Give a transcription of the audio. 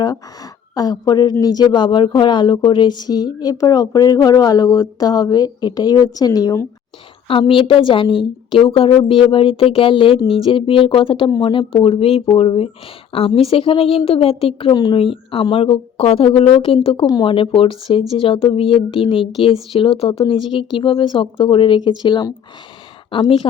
অপরের নিজের বাবার ঘর আলো করেছি, এরপর অপরের ঘরও আলো করতে হবে, এটাই হচ্ছে নিয়ম। আমি এটা জানি, কেউ কারোর বিয়ে বাড়িতে গেলে নিজের বিয়ের কথাটা মনে পড়বেই পড়বে। আমি সেখানে কিন্তু ব্যতিক্রম নই, আমার কথাগুলোও কিন্তু খুব মনে পড়ছে যে যত বিয়ের দিন এগিয়ে এসেছিলো তত নিজেকে কীভাবে শক্ত করে রেখেছিলাম। আমি।